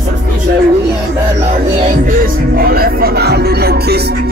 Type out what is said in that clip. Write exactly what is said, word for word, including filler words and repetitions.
For the streets, say we ain't that, no, we ain't this. All that fuck, I don't do no kiss.